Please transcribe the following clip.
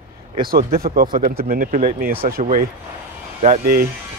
It's so difficult for them to manipulate me in such a way that they